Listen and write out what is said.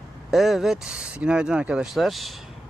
Evet, günaydın arkadaşlar.